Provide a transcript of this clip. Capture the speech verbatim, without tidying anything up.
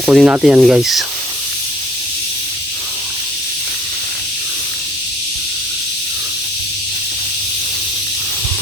Kunin natin yan guys.